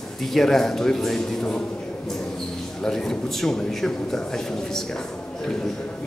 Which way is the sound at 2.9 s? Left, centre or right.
Centre.